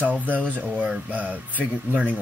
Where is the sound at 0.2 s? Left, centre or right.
Left.